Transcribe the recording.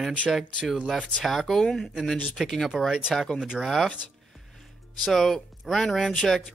Ramczyk to left tackle and then just picking up a right tackle in the draft. So Ryan Ramczyk,